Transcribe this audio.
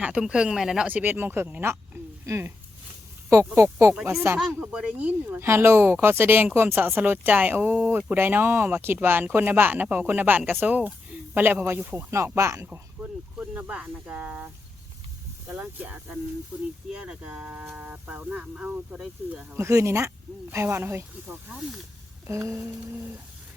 5 ทุ่มครึ่งแม่นแล้วเนาะ 11 โมงครึ่งนี่เนาะ ปกปกปกว่าซั่น ฟังเขาบ่ได้ยินว่า ฮัลโหล ขอแสดงความเศร้าสลดใจ โอ้ย ผู้ใดน้อว่าคิดว่าอันคนในบ้านนะ เพราะว่าคนในบ้านก็โซ่ บัดแล้วเพราะว่าอยู่ผู้นอกบ้านผู้ คนในบ้านน่ะก็กำลังจะอันผู้นี้เสียแล้วก็เป่าน้ำเอาเท่าได้เทื่อ เมื่อคืนนี้นะ ไผว่านะเฮ้ย อีพ่อคำ เออ